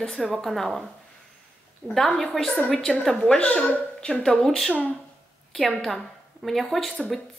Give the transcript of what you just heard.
Для своего канала. Да, мне хочется быть чем-то большим, чем-то лучшим, кем-то. Мне хочется быть.